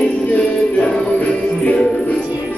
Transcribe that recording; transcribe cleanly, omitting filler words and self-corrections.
Shed in tears.